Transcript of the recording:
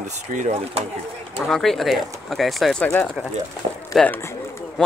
The street or on the concrete? On concrete? Okay. Okay, so it's like that? Okay. Yeah. Bet.